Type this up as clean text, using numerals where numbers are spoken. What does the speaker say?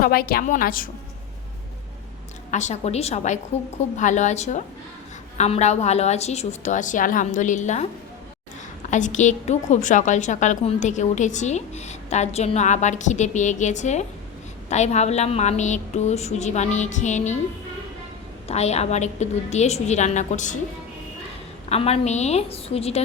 সবাই কেমন আছো? আশা করি সবাই খুব খুব ভালো আছো। আমরাও ভালো আছি, সুস্থ আছি, আলহামদুলিল্লাহ। আজকে একটু খুব সকাল সকাল ঘুম থেকে উঠেছি, তার জন্য আবার খিদে পেয়ে গেছে। তাই ভাবলাম মামি একটু সুজি বানিয়ে খেয়ে নিই। তাই আবার একটু দুধ দিয়ে সুজি রান্না করছি। আমার মেয়ে সুজিটা।